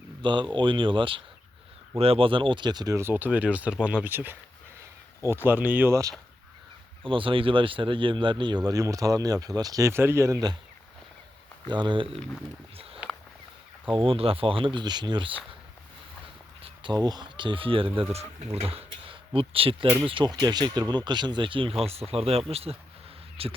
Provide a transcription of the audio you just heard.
Da oynuyorlar. Buraya bazen ot getiriyoruz. Otu veriyoruz tırpanla biçip. Otlarını yiyorlar. Ondan sonra gidiyorlar içeride yemlerini yiyorlar. Yumurtalarını yapıyorlar. Keyifleri yerinde. Yani tavuğun refahını biz düşünüyoruz. Tavuk keyfi yerindedir burada. Bu çitlerimiz çok gevşektir. Bunu kışın zeki imkansızlıklarda yapmıştı.